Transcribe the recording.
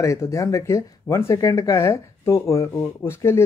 रही। तो ध्यान रखिए 1 सेकेंड का है तो उसके लिए।